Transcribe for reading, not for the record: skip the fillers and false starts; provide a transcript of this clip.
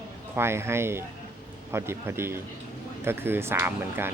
ไขว้ให้ พอดิบพอดี ก็คือ 3 เหมือนกัน